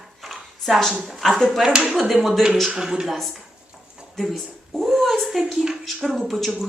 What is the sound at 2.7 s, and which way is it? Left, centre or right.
Speech, centre.